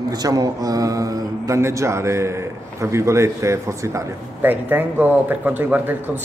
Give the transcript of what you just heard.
Diciamo, danneggiare, tra virgolette, Forza Italia? Beh, ritengo per quanto riguarda il Consiglio.